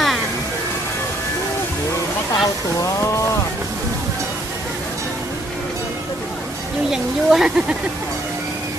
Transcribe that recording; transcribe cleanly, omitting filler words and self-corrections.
Yus yeem yus.